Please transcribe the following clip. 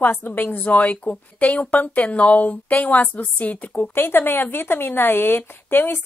O ácido benzoico, tem o pantenol, tem o ácido cítrico, tem também a vitamina E, tem o